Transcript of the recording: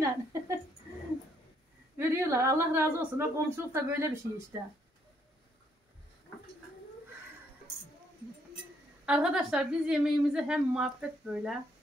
Veriyorlar. Allah razı olsun. O komşuluk da böyle bir şey işte. Arkadaşlar biz yemeğimizi hem muhabbet böyle.